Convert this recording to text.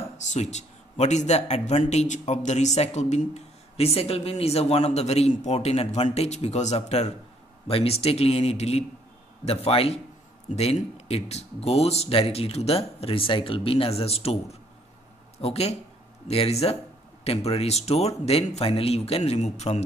Switch. What is the advantage of the recycle bin? Recycle bin is one of the very important advantage, because after by mistakenly any delete the file, then it goes directly to the recycle bin as a store. Okay, there is a temporary store, then finally you can remove from.